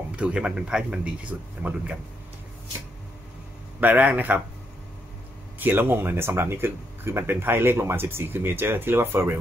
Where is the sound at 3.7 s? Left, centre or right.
Right.